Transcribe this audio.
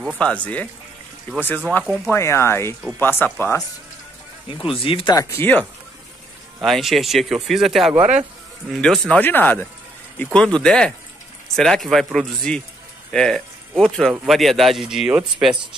Vou fazer e vocês vão acompanhar aí o passo a passo. Inclusive tá aqui, ó, a enxertia que eu fiz até agora não deu sinal de nada. E quando der, será que vai produzir outra variedade de outra espécie?